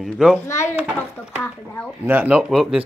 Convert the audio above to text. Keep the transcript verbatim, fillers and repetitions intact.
Here you go. Now you're just supposed to pop it out. Not, nope, well, this.